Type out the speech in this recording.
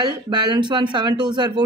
Balance 1, 7 2 are 14.